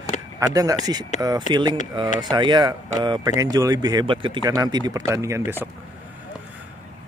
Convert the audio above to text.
Ada nggak sih feeling saya pengen jauh lebih hebat ketika nanti di pertandingan besok?